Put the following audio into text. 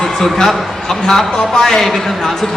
สุดๆครับคำถามต่อไปเป็นคำถามสุด